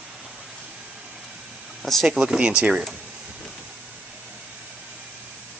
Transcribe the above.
Let's take a look at the interior.